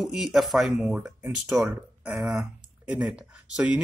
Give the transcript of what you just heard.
UEFI mode installed in it. So you